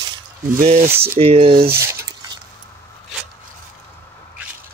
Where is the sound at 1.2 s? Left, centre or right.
Right.